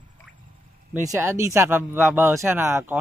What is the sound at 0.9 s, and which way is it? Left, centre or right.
Speech, centre.